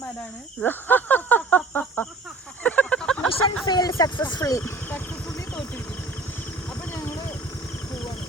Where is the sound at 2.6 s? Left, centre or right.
Centre.